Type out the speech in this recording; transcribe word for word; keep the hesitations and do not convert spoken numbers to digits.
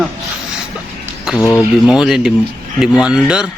Grabe mo din, di, di mo andar.